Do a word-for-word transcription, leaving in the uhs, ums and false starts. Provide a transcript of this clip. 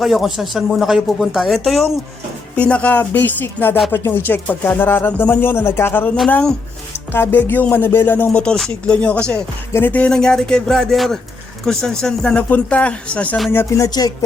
Kayo kung saan saan muna kayo pupunta. Ito yung pinaka-basic na dapat nyo i-check pagka nararamdaman nyo na nagkakaroon na ng kabig yung manibela ng motorsiklo nyo. Kasi ganito yung nangyari kay brother, kung saan saan na napunta, saan saan na niya pina-check.